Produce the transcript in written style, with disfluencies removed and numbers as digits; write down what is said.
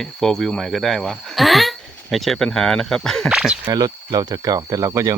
โฟร์วิวใหม่ก็ได้วะ ไม่ใช่ปัญหานะครับ แม้รถเราจะเก่าแต่เราก็ยัง